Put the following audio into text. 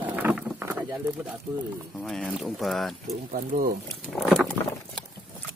Tak jala pun tak apa. Lumayan untuk umpan. Untuk umpan belum.